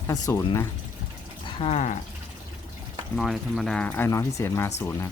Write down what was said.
ถ้าศูนย์นะ ถ้า นอยธรรมดาไอ้นอยพิเศษมาศูนย์นะ